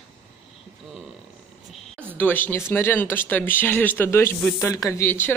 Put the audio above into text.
Дождь, несмотря на то, что обещали, что дождь будет только вечером.